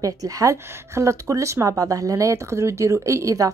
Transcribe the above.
الحال خلطت كلش مع بعضها. لهنايا تقدروا ديروا اي اضافه.